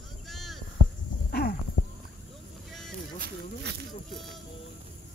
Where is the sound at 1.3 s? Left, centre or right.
Left.